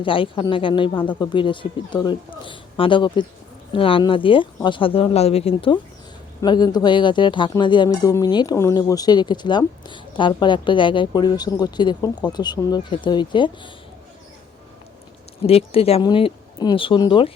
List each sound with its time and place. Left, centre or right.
0.0 s speech: left
15.4 s speech: left